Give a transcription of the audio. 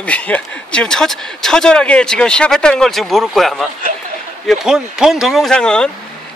지금 처절하게 지금 시합했다는 걸 지금 모를 거야 아마. 본 동영상은.